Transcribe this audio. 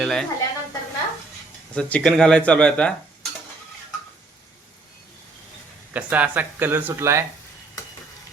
आहे. झाल्यानंतर ना. असं चिकन घालायचं चालू आहे आता. कसा असा कलर सुटलाय.